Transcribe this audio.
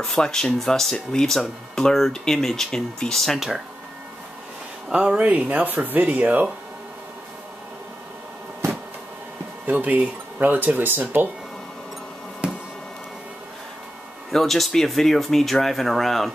Reflection, thus it leaves a blurred image in the center. Alrighty, now for video. It'll be relatively simple. It'll just be a video of me driving around.